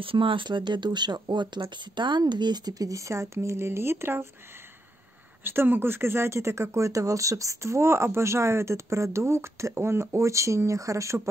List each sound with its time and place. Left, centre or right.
0.1 s speech: right
5.4 s speech: right